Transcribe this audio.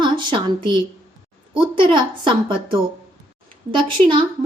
ಶಾಂತಿ, ಉತ್ತರ ಸಂಪತ್ತು, ದಕ್ಷಿಣ.